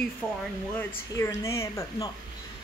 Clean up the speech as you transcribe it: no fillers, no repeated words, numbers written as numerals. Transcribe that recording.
Foreign words here and there, but not.